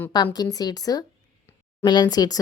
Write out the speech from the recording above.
Pumpkin seeds, melon seeds.